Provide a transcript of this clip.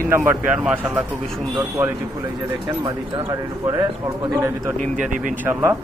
3 নম্বর pair মাশাআল্লাহ খুবই সুন্দর কোয়ালিটি ফুল। এই যে দেখেন মাদিটা হাড়ির উপরে, অল্প দিনের ভিতর ডিম দিয়ে দিবে ইনশাআল্লাহ।